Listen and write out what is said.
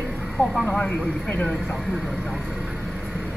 后方的话有椅背的角度的调整。